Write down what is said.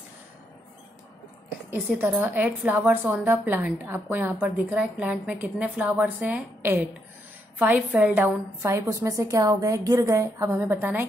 इसी तरह 8 flowers on the plant, आपको यहाँ पर दिख रहा है प्लांट में कितने फ्लावर्स हैं, 8। 5 फेल डाउन, 5 उसमें से क्या हो गए, गिर गए। अब हमें बताना है।